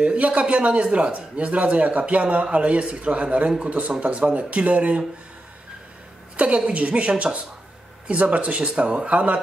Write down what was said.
Jaka piana nie zdradzę. Nie zdradzę jaka piana, ale jest ich trochę na rynku. To są tak zwane killery. I tak jak widzisz, miesiąc czasu. I zobacz, co się stało. A na